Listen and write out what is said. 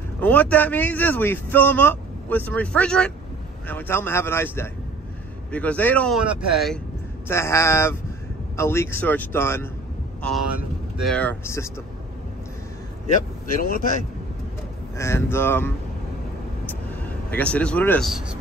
And what that means is we fill them up with some refrigerant and we tell them to have a nice day, because they don't want to pay to have a leak search done on their system. Yep, they don't want to pay. And I guess it is what it is.